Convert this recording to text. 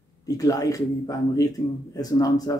Die gleiche wie beim richtigen Resonanzer.